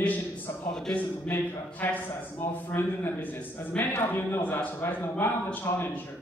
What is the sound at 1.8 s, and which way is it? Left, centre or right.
Speech, left.